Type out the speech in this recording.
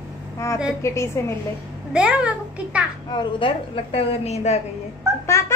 हाँ, तो किटी से मिल ले। दे मेरे को किटा। और उधर लगता है उधर नींद आ गई है। पापा।